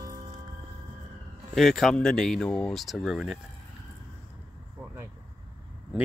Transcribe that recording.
Here come the Ninos to ruin it. What, Nathan?